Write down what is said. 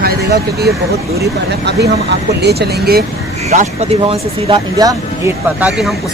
दिखाई देगा क्योंकि ये बहुत दूरी पर है। अभी हम आपको ले चलेंगे राष्ट्रपति भवन से सीधा इंडिया गेट पर, ताकि हम उस